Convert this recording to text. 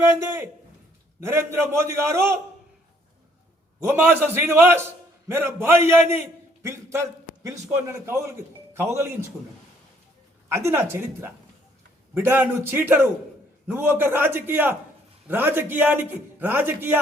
ఏమైంది? నరేంద్ర మోదీ గారు గోమాస శ్రీనివాస్ మేరా భాయ్ అని పిలుచుకొని నన్ను కౌగలించుకున్నాడు. అది నా చరిత్ర. బిడ్డ, నువ్వు చీటరు. నువ్వు ఒక రాజకీయ.